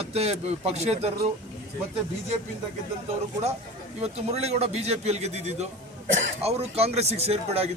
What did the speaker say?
ಮತ್ತೆ ಪಕ್ಷೇತರರು ಮತ್ತೆ ಬಿಜೆಪಿಯಿಂದ ಗೆದ್ದಂಥವರು ಕೂಡ ಇವತ್ತು ಮುರಳಿಗೌಡ ಬಿಜೆಪಿಯಲ್ಲಿ ಗೆದ್ದಿದ್ದು, ಅವರು ಕಾಂಗ್ರೆಸ್ಸಿಗೆ ಸೇರ್ಪಡೆ ಆಗಿದ್ದು.